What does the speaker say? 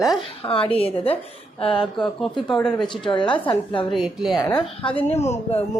Add ചെയ്തത് coffee powder വെച്ചിട്ടുള്ള sunflower ഇഡ്ഡലിയാണ്. അതിന്.